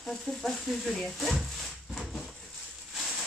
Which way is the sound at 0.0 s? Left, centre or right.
Centre.